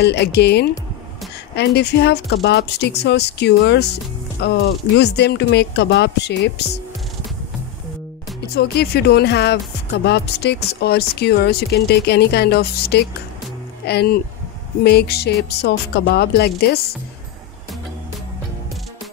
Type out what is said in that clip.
Again. And if you have kebab sticks or skewers, use them to make kebab shapes. It's okay if you don't have kebab sticks or skewers, you can take any kind of stick and make shapes of kebab like this.